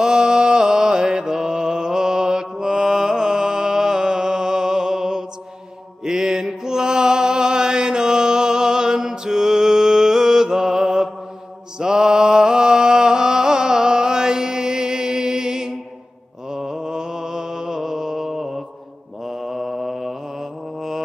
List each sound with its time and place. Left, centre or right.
0.0 s mantra: right; by 21.0 s centre